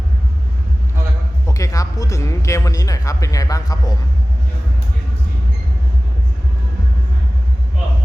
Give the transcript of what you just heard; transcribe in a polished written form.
เอาอะไรครับ โอเคครับ พูดถึงเกมวันนี้หน่อยครับ เป็นไงบ้างครับผม ก็